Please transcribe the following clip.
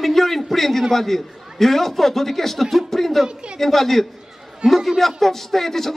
Njërin prind invalid. Jo, jo, thotë, do t'i kesh të dy prindët invalid. Nuk i mjafton shteti që.